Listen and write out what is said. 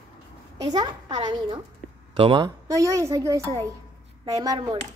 Esa para mí, ¿no? Toma. No, yo esa de ahí. La de mármol.